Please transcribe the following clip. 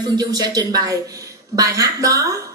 Phương Dung sẽ trình bày bài hát đó.